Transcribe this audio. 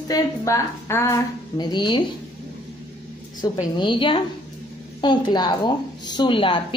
Usted va a medir su peinilla, un clavo, su lápiz.